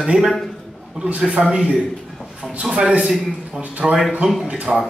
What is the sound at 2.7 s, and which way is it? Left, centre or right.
Speech, right.